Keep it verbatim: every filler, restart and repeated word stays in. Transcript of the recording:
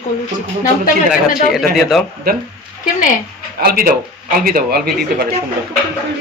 দেখাচ্ছি, এটা দিয়ে দাও। দেন। কেমনে? আলবি দাও, আলবি দাও, আলবি দিতে পারে সুন্দর।